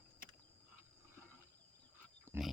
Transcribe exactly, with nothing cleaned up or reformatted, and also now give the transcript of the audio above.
นี่